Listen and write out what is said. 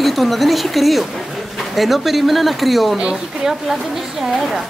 Γειτόνα δεν έχει κρύο. Ενώ περίμενα να κρυώνω. Έχει κρύο, απλά δεν έχει αέρα.